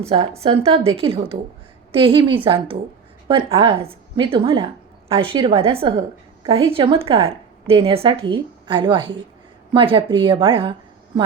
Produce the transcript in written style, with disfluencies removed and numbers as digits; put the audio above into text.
तुमचा संताप देखील होतो, तेही मी जाणतो. पण आज मी तुम्हाला आशीर्वादासह काही चमत्कार देण्यासाठी आलो आहे. माझ्या प्रिय बाळा.